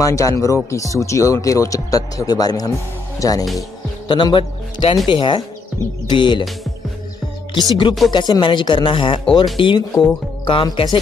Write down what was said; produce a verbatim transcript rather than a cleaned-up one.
जानवरों की सूची और उनके रोचक तथ्यों के बारे में हम जानेंगे। तो नंबर टेन पे है व्हेल। किसी ग्रुप को कैसे मैनेज करना है और टीम को काम कैसे।